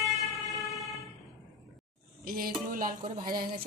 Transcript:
এই এগুলো লাল করে ভাজা হয়ে গেছে।